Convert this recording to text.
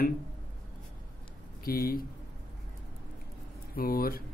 की ओर।